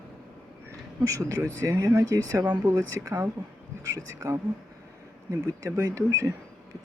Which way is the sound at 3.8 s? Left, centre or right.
Right.